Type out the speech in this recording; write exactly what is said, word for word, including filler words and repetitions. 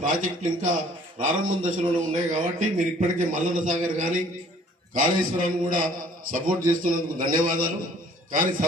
ప్రాజెక్టులు ఇంకా ప్రారంభం దశలో ఉన్నాయి కాబట్టి మీరు ఇప్పటికే మల్లన్న సాగర్ కానీ కాళేశ్వరాన్ని కూడా సపోర్ట్ చేస్తున్నందుకు ధన్యవాదాలు. కానీ.